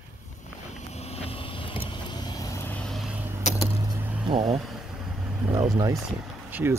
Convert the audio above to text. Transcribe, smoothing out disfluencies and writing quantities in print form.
Oh, that was nice. She was